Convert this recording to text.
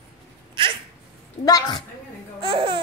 I'm gonna go.